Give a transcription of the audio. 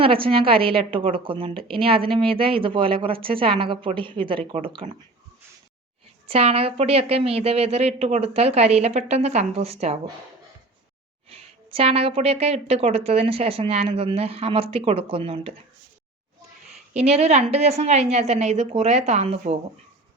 നിറച്ച് ഞാൻ കരിയില ഇട്ട് കൊടുക്കുന്നുണ്ട്. ഇനി അതിന് മീതെ ഇതുപോലെ കുറച്ച് ചാണകപ്പൊടി വിതറി കൊടുക്കണം. ചാണകപ്പൊടിയൊക്കെ മീതെ വിതറി ഇട്ട് കൊടുത്താൽ കരിയില പെട്ടെന്ന് കമ്പോസ്റ്റ് ആകും. ചാണകപ്പൊടിയൊക്കെ ഇട്ട് കൊടുത്തതിന് ശേഷം ഞാനിതൊന്ന് അമർത്തി കൊടുക്കുന്നുണ്ട്. ഇനിയൊരു 2 ദിവസം കഴിഞ്ഞാൽ തന്നെ ഇത് കുറേ താന്നു പോകും.